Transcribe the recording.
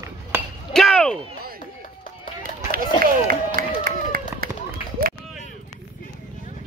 Go! Let's go.